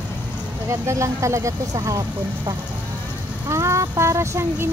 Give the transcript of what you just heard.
Maganda lang talaga to sa hapon pa. Ah, para siyang